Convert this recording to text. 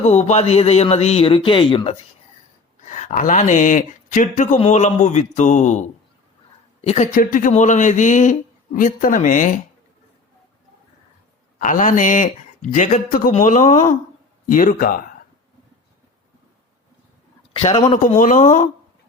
ఉపాధి ఏదై ఉన్నది? ఎరుకే అయ్యున్నది. అలానే చెట్టుకు మూలంబు విత్తు. ఇక చెట్టుకి మూలం ఏది? విత్తనమే. అలానే జగత్తుకు మూలం ఎరుక, క్షరమునకు మూలం.